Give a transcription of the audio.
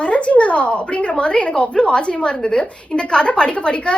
வரைஞ்சிங்களா அப்படிங்கிற மாதிரி எனக்கு அவ்வளவு ஆச்சரியமா இருந்தது. இந்த கதை படிக்க படிக்க.